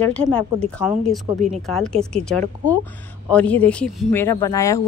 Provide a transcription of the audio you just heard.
Result है, मैं आपको दिखाऊंगी इसको भी निकाल के इसकी जड़ को। और ये देखिए मेरा बनाया हुआ।